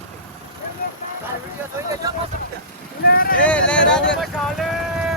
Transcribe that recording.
એ લે રાધે.